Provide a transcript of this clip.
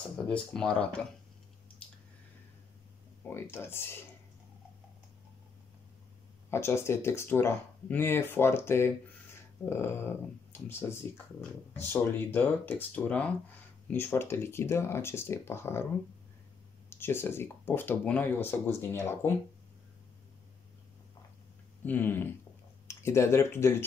Să vedeți cum arată. Uitați. Aceasta e textura. Nu e foarte, cum să zic, solidă textura, nici foarte lichidă. Acesta e paharul. Ce să zic, poftă bună, eu o să gust din el acum. E de-a dreptul delicios.